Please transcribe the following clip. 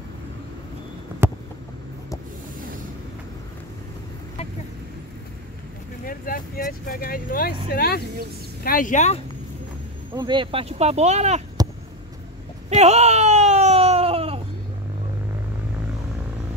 O primeiro desafiante que vai ganhar de nós, será? Cajá. Vamos ver, partiu pra bola. Errou!